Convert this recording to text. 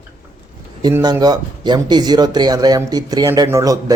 ಇನ್ನು ನಂಗೆ MT-03 ಅಂದರೆ MT 300 ನೋಡ್ಲು.